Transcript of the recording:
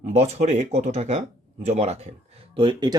বছরে কত টাকা জমা রাখেন? তো এটা।